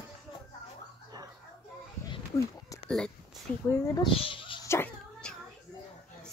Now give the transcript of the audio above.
Let's see where the shirt.